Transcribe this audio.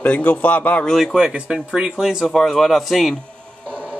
But it can go fly by really quick. It's been pretty clean so far, what I've seen.